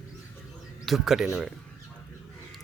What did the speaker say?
ধূপকাঠি নেবে।